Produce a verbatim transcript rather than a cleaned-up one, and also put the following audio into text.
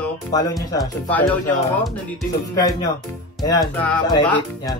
Follow nyo siya. Subscribe Follow nyo ako. Nandito yung Subscribe nyo. Ayan, sa Sa baba. Edit. Yan.